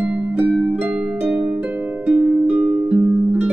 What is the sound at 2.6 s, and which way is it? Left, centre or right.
Music, centre.